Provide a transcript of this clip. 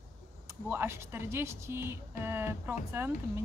Było aż 40%